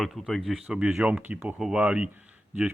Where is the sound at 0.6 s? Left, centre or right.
Centre.